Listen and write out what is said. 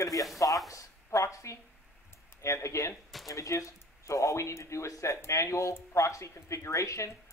Going to be a SOCKS proxy, and again, images. So all we need to do is set manual proxy configuration.